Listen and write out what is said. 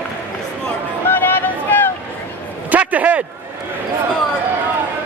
Come on, Evan, let's go. Attack the head.